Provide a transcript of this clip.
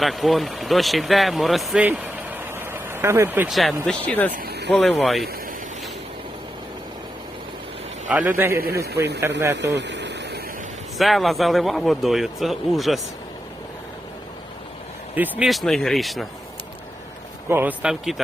Дракон, дощ йде, моросить, а ми печемо, дощі нас поливають. А людей, я дивлюсь по інтернету, села залива водою, це ужас. І смішно, і грішно. Кого ставки.